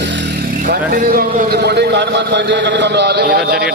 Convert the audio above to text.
కంటిన్యూగా ఉంటుంది పోటీ. కాడిమని బయట కట్టుకొని రావాలి. ఈరోజు జరిగే.